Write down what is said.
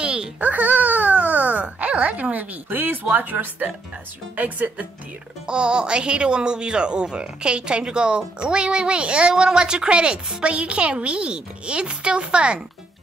Woohoo! I love the movie. Please watch your step as you exit the theater. Oh, I hate it when movies are over. Okay, time to go. Wait, wait, wait. I want to watch the credits, but you can't read. It's still fun.